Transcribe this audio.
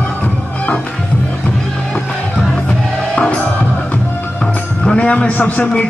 दुनिया में सबसे मीठी।